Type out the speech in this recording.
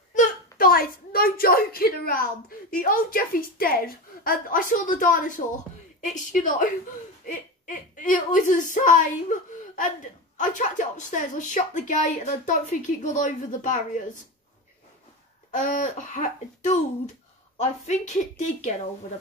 Look, guys, no joking around. The old Jeffy's dead, and I saw the dinosaur. It's, you know, it was the same. And I chucked it upstairs. I shut the gate, and I don't think it got over the barriers. Dude, I think it did get over the